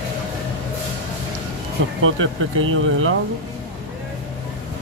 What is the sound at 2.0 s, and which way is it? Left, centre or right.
Speech, right.